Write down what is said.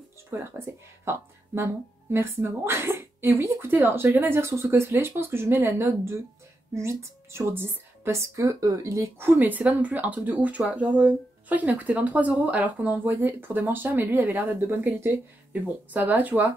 Je pourrais la repasser. Enfin, maman. Merci maman. Et oui, écoutez, hein, j'ai rien à dire sur ce cosplay. Je pense que je mets la note de 8 sur 10 parce que il est cool, mais c'est pas non plus un truc de ouf, tu vois. Genre, je crois qu'il m'a coûté 23 € alors qu'on en voyait pour des moins chers, mais lui il avait l'air d'être de bonne qualité. Mais bon, ça va, tu vois.